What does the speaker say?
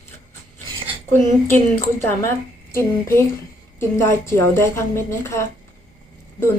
คุณสามารถกินพริก กินดายเขียวได้ทั้งเม็ดนะคะ ดู